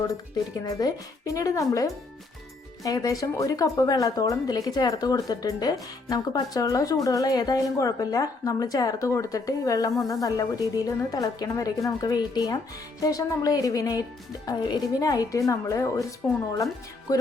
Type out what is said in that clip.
കൊടുത്തിരിക്കുന്നത്. പിന്നീട് നമ്മൾ ഏകദേശം ഒരു കപ്പ് വെള്ളത്തോളം ഇതിലേക്ക് ചേർത്ത് കൊടുത്തിട്ടുണ്ട്. നമുക്ക് പച്ചവെള്ളമോ ചൂടുവെള്ളമോ ഏതായാലും കുഴപ്പമില്ല. നമ്മൾ ചേർത്ത് കൊടുത്തിട്ട് വെള്ളം ഒന്ന് നല്ല രീതിയിലൊന്ന് തിളയ്ക്കണ വരേക്ക് നമുക്ക് വെയിറ്റ് ചെയ്യാം. ശേഷം നമ്മൾ എരിവിനായിട്ട് നമ്മൾ ഒരു സ്പൂണോളം